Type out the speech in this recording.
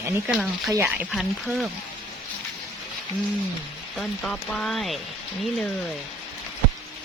อันนี้กำลังขยายพันธุ์เพิ่ม ต้นต่อไป นี่เลย